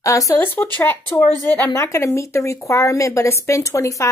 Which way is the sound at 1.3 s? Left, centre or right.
Right.